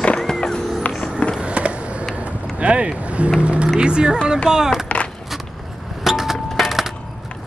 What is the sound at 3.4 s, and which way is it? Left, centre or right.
Music, right.